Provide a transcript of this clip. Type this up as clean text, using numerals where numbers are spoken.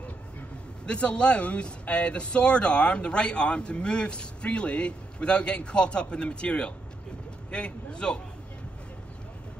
This allows the sword arm, the right arm, to move freely without getting caught up in the material. Okay, so.